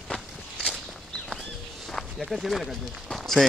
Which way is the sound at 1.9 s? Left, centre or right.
Centre.